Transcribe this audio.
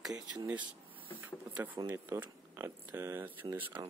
Jenis protek furnitur, ada jenis.